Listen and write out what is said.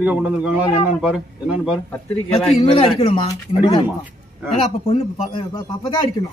கொண்டு வந்திருக்காங்களா என்னன்னு பாரு, என்னன்னு பாரு. பத்திரிக்கை இனிமேதான் அடிக்கணுமா? அடிக்கணுமா? ஏன்னா அப்ப பொண்ணு அப்பதான் அடிக்கணும்.